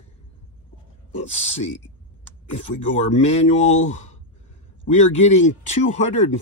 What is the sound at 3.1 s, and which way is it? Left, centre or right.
Speech, centre.